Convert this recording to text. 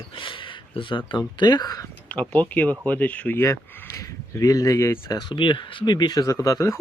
За тамтих, а поки виходить, що є вільне яйце. Собі більше закладати не